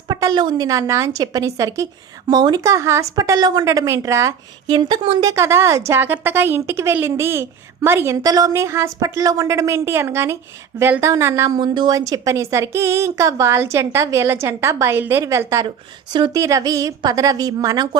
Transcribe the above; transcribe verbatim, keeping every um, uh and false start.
హాస్పిటల్లో ఉంది నాన్న అని చెప్పనేసరికి, మౌనిక హాస్పిటల్లో ఉండడం ఏంట్రా, ఇంతకు ముందే కదా జాగ్రత్తగా ఇంటికి వెళ్ళింది, మరి ఇంతలోనే హాస్పిటల్లో ఉండడం ఏంటి అనగానే, వెళ్దాం నాన్న ముందు అని చెప్పనేసరికి ఇంకా వాళ్ళ జంట వీళ్ళ జంట బయలుదేరి వెళ్తారు. శృతి రవి, పదరవి మనం కూడా.